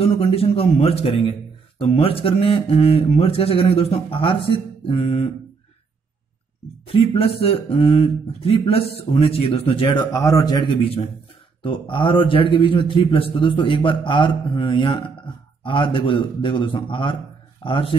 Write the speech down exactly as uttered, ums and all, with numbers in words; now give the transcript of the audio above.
दोनों कंडीशन को हम मर्ज करेंगे। तो मर्ज करने मर्ज कैसे करेंगे दोस्तों, आर से three plus three plus होने चाहिए दोस्तों जेड और आर और जेड के बीच में। तो आर और जेड के बीच में थ्री प्लस, तो दोस्तों एक बार आर यहाँ आर देखो देखो दोस्तों आर आर से।